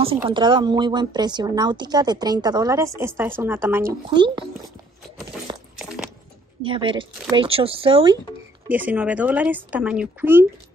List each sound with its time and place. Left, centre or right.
0.0 s a woman's voice: centre
5.5 s a sound: centre
6.6 s a woman's voice: centre
8.6 s speech: centre